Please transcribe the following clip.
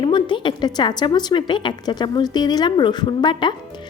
এর মধ্যে একটা চা চামচ মেপে 1 চা চামচ দিয়ে দিলাম রসুন বাটা।